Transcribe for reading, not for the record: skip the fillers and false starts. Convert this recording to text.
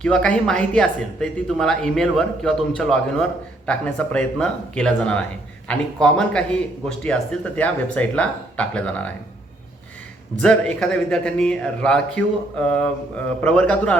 किंवा काही माहिती असेल तर ती तुम्हाला ईमेलवर किंवा तुमच्या लॉग इनवर टाकण्याचा प्रयत्न केला जाणार आहे आणि कॉमन काही गोष्टी असतील तर त्या वेबसाईटला टाकल्या जाणार आहे. जर एखाद्या विद्यार्थ्यांनी राखीव प्रवर्गातून.